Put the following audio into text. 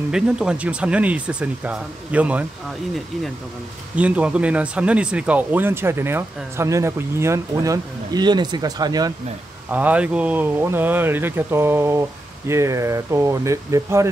몇 년 동안 지금 3년이 있었으니까 염은 아, 2년 동안. 2년 동안 그러면은 3년 있으니까 5년 채야 되네요. 네. 3년 했고 2년, 5년, 네. 1년 했으니까 4년. 네. 아이고, 오늘 이렇게 또, 예, 또 네팔.